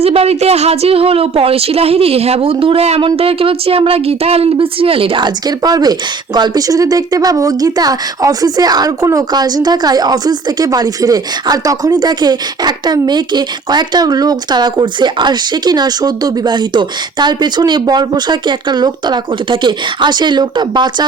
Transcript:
বাড়িতে হাজির হলো পরেশী লাহিড়ী। হ্যাঁ বন্ধুরা, এমনটাই চলেছি আমরা গীতা এলএলবি সিরিয়ালের আজকের পর্বে। গল্পের শুরুতে দেখতে পাবো গীতা অফিসে আর কোনো কাজ না থাকায় অফিস থেকে বাড়ি ফেরে, আর তখনই দেখে একটা মেয়েকে কয়েকটা লোক তাড়া করছে, আর সে কিনা সদ্য বিবাহিত। তার পেছনে বর পোশাকে একটা লোক তাড়া করতে থাকে, আর সেই লোকটা বাচ্চা।